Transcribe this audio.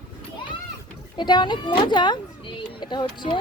এটা অনেক মজা। এটা হচ্ছে।